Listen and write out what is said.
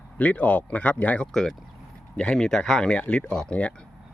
ลิดออกนะครับ อย่าให้เขาเกิด อย่าให้มีแต่ข้างเนี่ยลิดออกเงี้ย